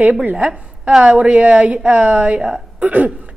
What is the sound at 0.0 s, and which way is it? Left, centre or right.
A woman's voice, right.